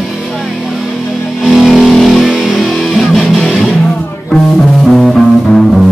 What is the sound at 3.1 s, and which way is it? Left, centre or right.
Music, centre.